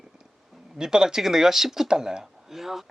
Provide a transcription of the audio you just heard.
밑바닥 찍은 데가 19달러야. 이야.